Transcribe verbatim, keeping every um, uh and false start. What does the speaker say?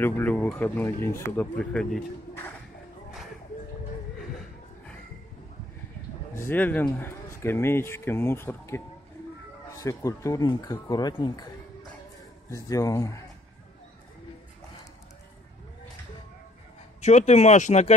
Люблю в выходной день сюда приходить. Зелень, скамеечки, мусорки. Все культурненько, аккуратненько сделано. Чё ты, Маш, на